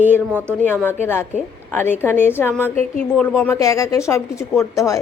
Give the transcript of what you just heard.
মেয়ের মতনই আমাকে রাখে। আর এখানে এসে আমাকে কি বলবো, আমাকে একা একাই সব কিছু করতে হয়।